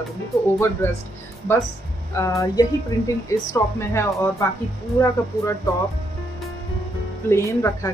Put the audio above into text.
दूंगी। तो over dressed, बस यही प्रिंटिंग इस टॉप में है और बाकी पूरा का पूरा टॉप प्लेन रखा।